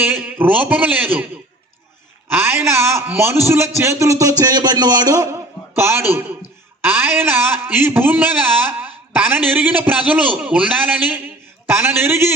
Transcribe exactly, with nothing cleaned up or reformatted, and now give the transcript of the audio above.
రూపము లేదు. ఆయన మనుషుల చేతులతో చేయబడిన వాడు కాడు. ఆయన ఈ భూమి మీద తనని ఎరిగిన ప్రజలు ఉండాలని, తనని ఎరిగి.